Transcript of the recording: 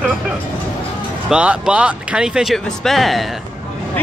But can he finish it with a spare?